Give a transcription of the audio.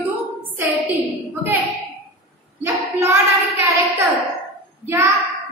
To setting. Okay, या plot आणि character या.